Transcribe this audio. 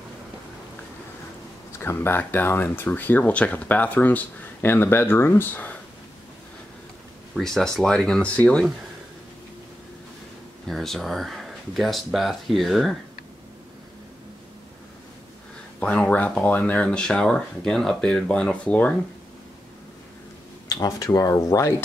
Let's come back down and through here. We'll check out the bathrooms and the bedrooms. Recessed lighting in the ceiling. Here's our guest bath here. Vinyl wrap all in there in the shower. Again, updated vinyl flooring. Off to our right,